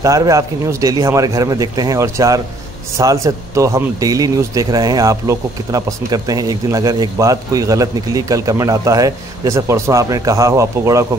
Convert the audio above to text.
तार भाई, आपकी न्यूज़ डेली हमारे घर में देखते हैं और 4 साल से तो हम डेली न्यूज़ देख रहे हैं। आप लोग को कितना पसंद करते हैं। एक दिन अगर एक बात कोई गलत निकली, कल कमेंट आता है, जैसे परसों आपने कहा हो अप्पू गौड़ा को।